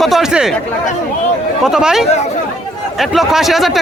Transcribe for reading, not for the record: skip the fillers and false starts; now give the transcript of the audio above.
কত আসছে? কত ভাই? 1,80,000 টাকা।